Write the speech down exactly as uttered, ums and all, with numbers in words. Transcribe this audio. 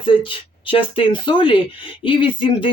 Частин солі і вісімдесят.